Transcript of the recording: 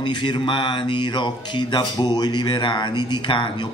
I Firmani, i Rocchi, Daboi, Liverani, Di Canio,